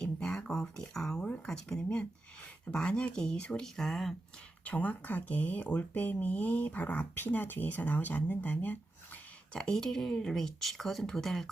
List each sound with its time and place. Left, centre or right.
0.0 s speech: centre
4.6 s speech: centre
9.5 s speech: centre